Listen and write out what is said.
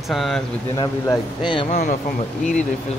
Times, but then I be like, damn, I don't know if I'm gonna eat it, if it's